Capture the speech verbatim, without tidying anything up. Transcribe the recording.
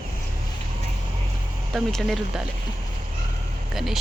మొత్తం ఇట్లనే రుద్దాలి గణేష్.